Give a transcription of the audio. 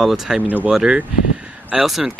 All the time in the water. I also went